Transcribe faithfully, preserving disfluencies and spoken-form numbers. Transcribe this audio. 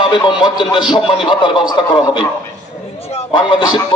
এবং মুয়াজ্জিনদের সম্মানী ভাতার ব্যবস্থা করা হবে। বাংলাদেশের।